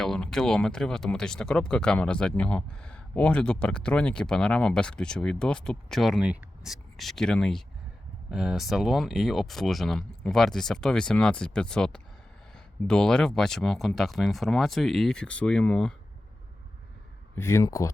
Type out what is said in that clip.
Кілометрів, автоматична коробка, камера заднього огляду, парктроніки, панорама, безключовий доступ, чорний шкіряний салон і обслужено. Вартість авто 18 500 доларів. Бачимо контактну інформацію і фіксуємо VIN-код.